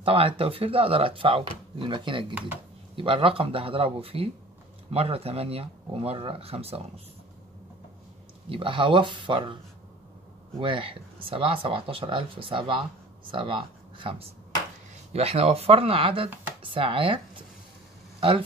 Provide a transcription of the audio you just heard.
طبعا التوفير ده أقدر أدفعه للماكينة الجديدة. يبقى الرقم ده هضربه فيه مرة 8 ومرة 5.5، يبقى هوفر 1 7 17,775. يبقى إحنا وفرنا عدد ساعات.